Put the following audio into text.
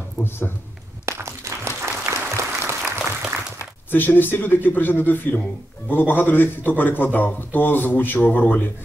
Усе. Це ще не всі люди, які причетні до фільму. Було багато людей, хто перекладав, хто озвучував ролі.